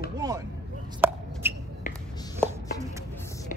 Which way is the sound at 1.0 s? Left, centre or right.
Centre.